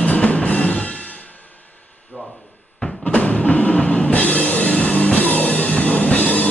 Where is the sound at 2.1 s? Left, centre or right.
Left.